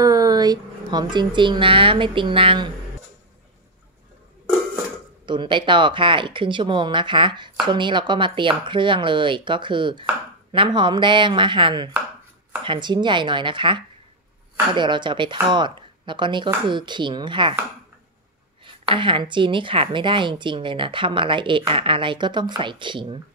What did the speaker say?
ยหอมจริงๆนะไม่ติงนัง ตุ๋นไปต่อค่ะอีกครึ่งชั่วโมงนะคะช่วงนี้เราก็มาเตรียมเครื่องเลยก็คือ น้ำหอมแดงมาหั่นชิ้นใหญ่หน่อยนะคะ เพราะเดี๋ยวเราจะไปทอดแล้วก็นี่ก็คือขิงค่ะ อาหารจีนนี่ขาดไม่ได้จริงๆเลยนะทำอะไรเอะอะอะไรก็ต้องใส่ขิง